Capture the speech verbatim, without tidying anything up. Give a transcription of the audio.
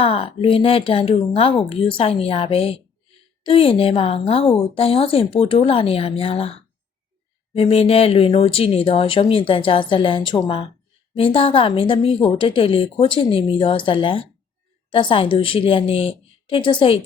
လွင်နဲ့တန်းတူငါ့ကိုဂရုစိုက်နေတာပဲ။သူ့ရင်ထဲမှာငါ့ကိုသံယောဇဉ်ပိုတိုးလာနေတာများလား။မေမေနဲ့လွင်တို့ကြည့်နေသောရုပ်မြင်သံကြားဇာတ်လမ်းချို့မှာမင်းသားကမင်းသမီးကိုတိတ်တိတ်လေးခိုးချစ်နေမိသောဇာတ်လမ်းသက်ဆိုင်သူရှိလျက်နှင့်တိတ်တဆိတ်။